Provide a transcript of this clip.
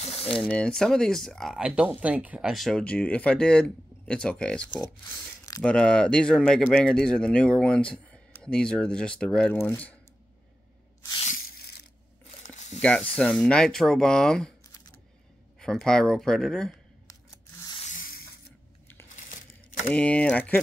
And then some of these, I don't think I showed you. If I did, it's okay. It's cool. But these are Megabanger. These are the newer ones. These are just the red ones. Got some Nitro Bomb from Pyro Predator. And I couldn't